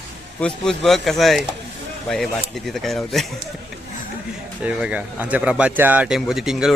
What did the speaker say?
पुस पुस बघ कसं आहे बाई. बाटली तिथं काय लावते. हे बघा, आमच्या प्रभातच्या टेम्पोची टिंगल.